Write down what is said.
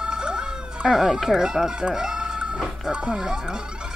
I don't really care about the star coin right now.